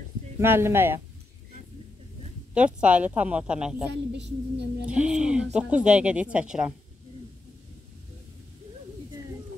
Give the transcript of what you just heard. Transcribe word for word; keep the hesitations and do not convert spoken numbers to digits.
Müəlliməyəm. dörd saylı tam orta məktəb. yüz əlli beşinci nömrədən soldan doqquz dəqiqədir çəkirəm.